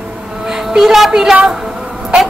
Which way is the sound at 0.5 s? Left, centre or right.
Centre.